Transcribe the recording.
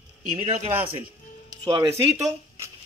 Y mira lo que vas a hacer. Suavecito.